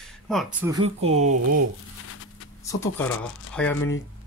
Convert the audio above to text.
まあ、通風口を外から早めに。